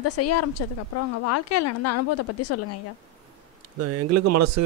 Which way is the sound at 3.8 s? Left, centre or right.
Right.